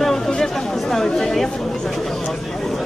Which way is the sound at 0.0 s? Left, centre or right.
Centre.